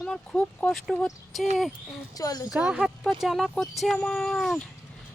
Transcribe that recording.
আমার খুব কষ্ট হচ্ছে। চলো। গা হাত পা জ্বালা করছে আমার।